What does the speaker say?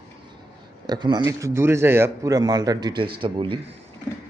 এখন আমি একটু দূরে যাইয়া পুরো মালটার ডিটেলসটা বলি।